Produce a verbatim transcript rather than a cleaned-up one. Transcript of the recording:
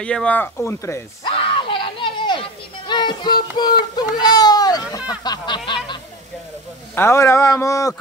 Lleva un tres. ¡Ah, le gané! ¡Es Portugal! Ahora vamos.